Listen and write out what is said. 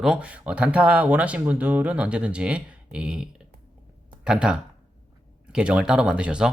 단타 원하신 분들은 언제든지 이 단타 계정을 따로 만드셔서.